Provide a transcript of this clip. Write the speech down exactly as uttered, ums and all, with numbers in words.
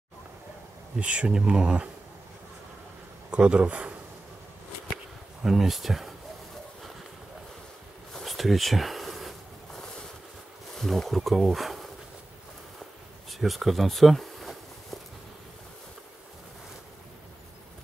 Еще немного кадров о месте встречи двух рукавов Северского Донца.